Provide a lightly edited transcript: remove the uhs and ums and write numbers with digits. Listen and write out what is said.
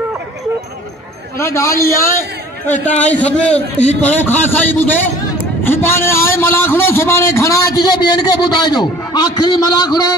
اڙي ڳالهه اها آهي ته آئي سڀ هي پڙو خاص آئي ٻڌو، سڀاڻي آهي ملاکڙو، سڀاڻي گهڻا اچجو، ٻين کي ٻڌائجو، آخري ملاکڙو.